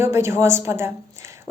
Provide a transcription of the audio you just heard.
Любить Господа.